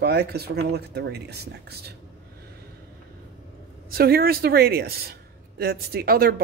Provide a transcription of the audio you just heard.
By, because we're going to look at the radius next. So here is the radius. That's the other.